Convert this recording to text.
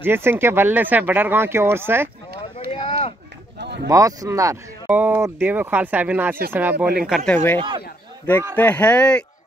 जीत सिंह के बल्ले से बडरगांव की ओर से बहुत सुंदर। और देवखाल से अविनाश इस समय बॉलिंग करते हुए देखते हैं।